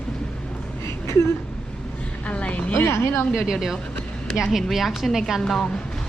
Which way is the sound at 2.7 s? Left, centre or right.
Left.